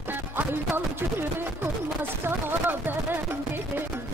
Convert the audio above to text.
Aynalı körük olmazsa ben gelin.